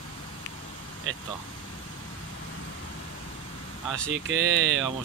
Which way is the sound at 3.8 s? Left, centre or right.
Centre.